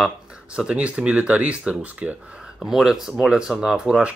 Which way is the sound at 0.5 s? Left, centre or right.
Centre.